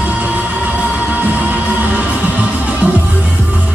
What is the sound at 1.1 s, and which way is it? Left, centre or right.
Music, right.